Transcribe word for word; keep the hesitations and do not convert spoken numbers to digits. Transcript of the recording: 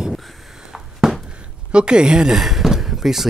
Okay, had to basically.